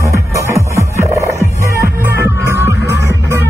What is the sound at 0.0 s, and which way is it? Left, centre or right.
Music, right.